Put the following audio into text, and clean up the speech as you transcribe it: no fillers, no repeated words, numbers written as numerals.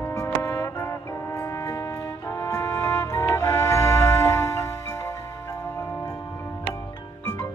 (no speech)